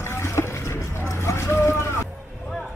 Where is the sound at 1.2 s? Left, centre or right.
Left.